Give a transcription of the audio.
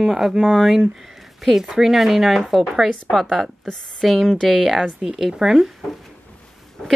Of mine, paid $3.99 full price, bought that the same day as the apron.